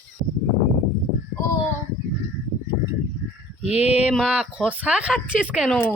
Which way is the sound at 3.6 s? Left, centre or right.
Right.